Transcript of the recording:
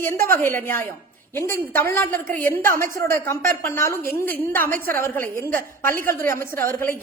எந்த வகையில நியாயம்? எங்க இந்த தமிழ்நாட்டில் இருக்கிற எந்த அமைச்சரோட கம்பேர் பண்ணாலும் எங்க இந்த அமைச்சர் அவர்களை, எங்க பள்ளிக்கல்வித்துறை அமைச்சர் அவர்களை.